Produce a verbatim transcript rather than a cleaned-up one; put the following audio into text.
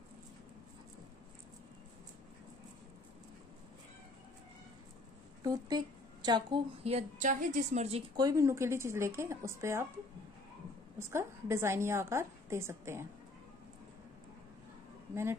Toothpick, चाकू या चाहे जिस मर्जी की कोई भी नुकीली चीज लेके उस पर आप उसका डिजाइन या आकार दे सकते हैं। मैंने।